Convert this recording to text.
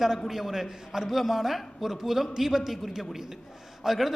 தரக்கூடிய ஒரு அற்புதமான ஒரு பூதம், தீபத்தை குறிக்கக்கூடியது. அதுக்கடுத்து.